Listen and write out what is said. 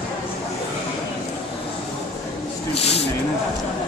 Stupid.